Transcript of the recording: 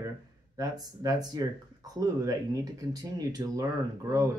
That's your clue that you need to continue to learn, grow,